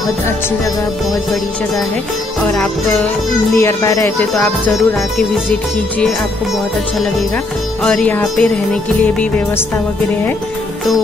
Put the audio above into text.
बहुत अच्छी जगह, बहुत बड़ी जगह है और आप नियर बाय रहते तो आप ज़रूर आके विज़िट कीजिए, आपको बहुत अच्छा लगेगा। और यहाँ पे रहने के लिए भी व्यवस्था वगैरह है। तो।